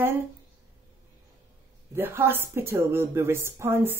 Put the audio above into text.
The hospital will be responsible.